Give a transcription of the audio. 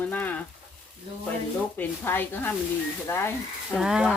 หน้า เป็นโรคเป็นภัยก็ให้มันดีจะได้ จ้า